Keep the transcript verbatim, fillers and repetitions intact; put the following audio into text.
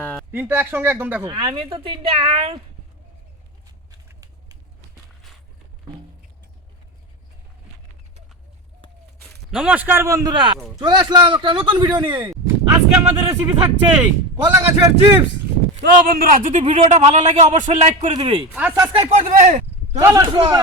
তিনটা একসঙ্গে একদম দেখো। আমি তো তিনটা। নমস্কার বন্ধুরা, চলে আসলাম একটা নতুন ভিডিও নিয়ে। আজকে আমাদের রেসিপি থাকছে কলা গাছের চিপস। তো বন্ধুরা, যদি ভিডিওটা ভালো লাগে অবশ্যই লাইক করে দিবে আর সাবস্ক্রাইব করে দেবে। চলো শুরু।